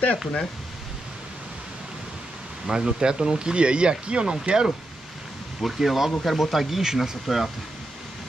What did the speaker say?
Teto, né? Mas no teto eu não queria. E aqui eu não quero, porque logo eu quero botar guincho nessa Toyota.